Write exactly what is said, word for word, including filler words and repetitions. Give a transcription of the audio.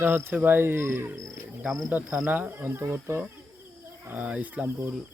এটা হচ্ছে ভাই ডামুড্যা থানা অন্তর্গত আহ, ইসলামপুর।